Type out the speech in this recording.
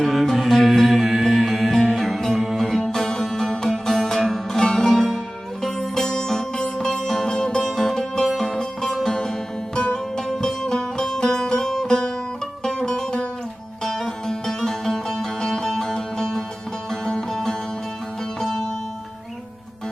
Diyemiyorum.